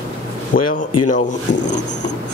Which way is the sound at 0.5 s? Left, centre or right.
Left.